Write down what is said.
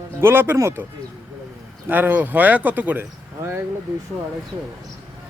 গোলাপের মতো। আর হয়া কত করে? হ্যাঁ, এগুলো 200 250।